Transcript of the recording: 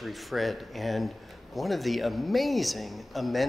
Fred, and one of the amazing amenities.